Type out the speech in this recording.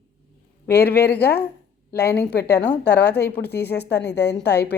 వేరువేరుగా లైనింగ్ పెట్టాను. తర్వాత ఇప్పుడు తీసేస్తాను. ఇదంతా అయిపోయింది.